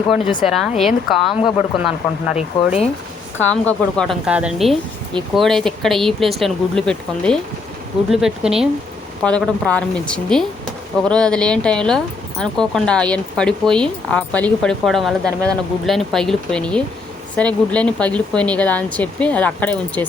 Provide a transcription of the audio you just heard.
కోడిని చూసారా, ఏంది కామ్గా పడుకుంది అనుకుంటున్నారు. ఈ కోడి కామ్గా పడుకోవడం కాదండి, ఈ కోడి అయితే ఇక్కడ ఈ ప్లేస్లో గుడ్లు పెట్టుకుంది. గుడ్లు పెట్టుకుని పొదగడం ప్రారంభించింది. ఒకరోజు అది లేని టైంలో అనుకోకుండా పడిపోయి ఆ పలిగి పడిపోవడం వల్ల దాని మీద ఉన్న గుడ్లన్నీ పగిలిపోయినాయి. సరే గుడ్లన్నీ పగిలిపోయినాయి కదా అని చెప్పి అది అక్కడే ఉంచేసి.